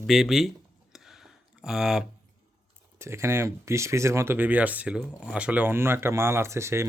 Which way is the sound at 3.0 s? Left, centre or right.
Right.